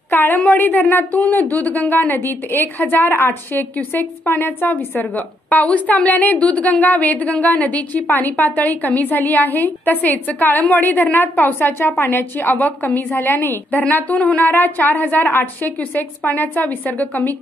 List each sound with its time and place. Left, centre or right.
0.1 s a woman's voice: left